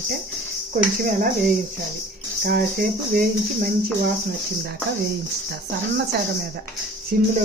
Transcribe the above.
అంటే కొంచెం ఎలా వేయించాలి. కాసేపు వేయించి మంచి వాసన వచ్చిందాకా వేయించుతా సన్న సెగ మీద సిమ్లో.